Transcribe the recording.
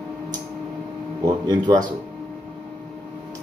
Wɔ yɛntoa so.